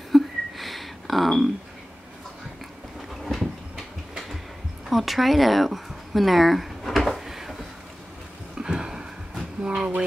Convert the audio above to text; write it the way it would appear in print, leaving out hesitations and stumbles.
I'll try to, when they're more awake.